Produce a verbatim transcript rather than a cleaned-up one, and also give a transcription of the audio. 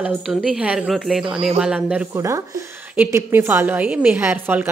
అవుతుంది, hair growth లేదు అనే వాళ్ళందరూ కూడా ఈ టిప్ని ఫాలో అయ్యి మీ హెయిర్ ఫాల్.